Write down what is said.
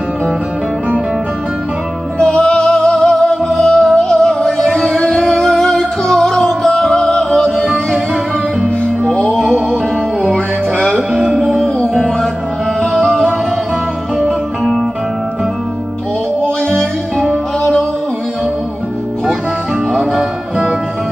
長い黒髪ほどいて燃えた。遠いあの世の濃い花火。